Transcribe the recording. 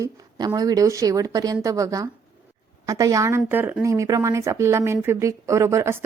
त्यामुळे व्हिडिओ शेवटपर्यंत बघा. आता यानंतर नेहमीप्रमाणेच आपल्याला मेन फॅब्रिक बरोबर अस्तर.